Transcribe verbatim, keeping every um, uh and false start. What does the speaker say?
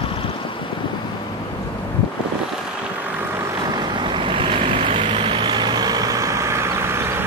(no speech)